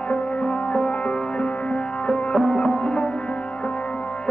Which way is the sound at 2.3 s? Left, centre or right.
Left.